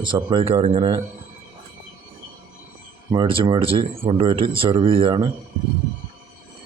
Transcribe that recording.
സപ്ലൈക്കാർ ഇങ്ങനെ മേടിച്ച് മേടിച്ച് കൊണ്ടുപോയിട്ട് സെർവ് ചെയ്യുകയാണ്.